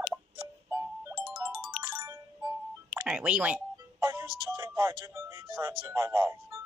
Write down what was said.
Alright, what do you want? I used to think I didn't need friends in my life.